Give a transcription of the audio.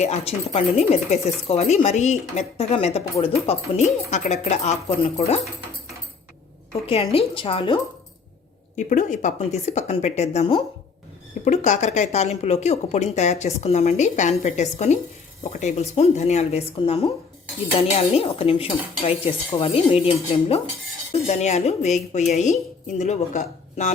ఆ చింతపండుని మెదిపేసేసుకోవాలి. మరీ మెత్తగా మెదపకూడదు పప్పుని, అక్కడక్కడ ఆకుకూరను కూడా. ఓకే అండి, చాలు. ఇప్పుడు ఈ పప్పుని తీసి పక్కన పెట్టేద్దాము. ఇప్పుడు కాకరకాయ తాలింపులోకి ఒక పొడిని తయారు చేసుకుందామండి. ప్యాన్ పెట్టేసుకొని 1 టేబుల్ స్పూన్ ధనియాలు వేసుకుందాము. ఈ ధనియాల్ని ఒక నిమిషం ఫ్రై చేసుకోవాలి మీడియం ఫ్లేమ్లో. ధనియాలు వేగిపోయాయి. ఇందులో ఒక 4